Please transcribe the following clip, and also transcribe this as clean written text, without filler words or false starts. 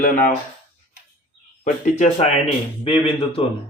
नाव. पट्टीच्या सहाय्याने बी बिंदूतून.